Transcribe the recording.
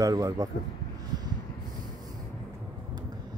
Var bakın.